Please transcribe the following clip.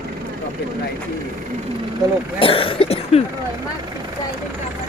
ก็เป็นอะไรที่ ตลกนะ อร่อยมากติดใจด้วยกัน